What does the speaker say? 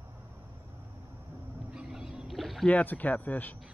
Yeah, it's a catfish.